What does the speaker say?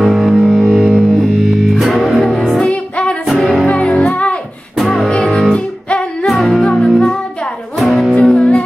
I sleep and I sleep and I lie. Now in the deep end, I'm gonna fly. Gotta move it to the left.